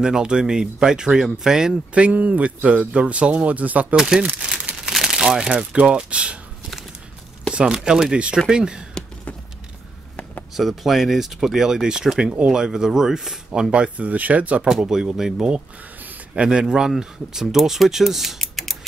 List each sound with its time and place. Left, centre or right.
0.0 s speech: centre
2.0 s a man's voice: right
3.9 s speech: centre
4.5 s crumpling: right
4.7 s crumpling: centre
5.8 s a man's voice: right
7.5 s speech: centre
10.5 s speech: centre
13.5 s a man's voice: centre
14.6 s speech: centre
15.3 s a man's voice: centre
18.4 s typing: centre